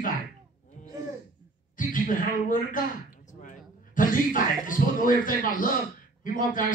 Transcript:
Levite. These people handle the word of God. That's right. The Levite is supposed to know everything about love. He walked out.